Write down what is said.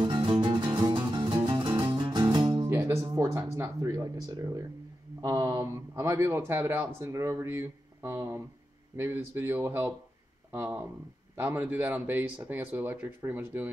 Yeah, it does it 4 times, not 3 like I said earlier. I might be able to tab it out and send it over to you. Maybe this video will help. I'm going to do that on bass. I think that's what electric's pretty much doing.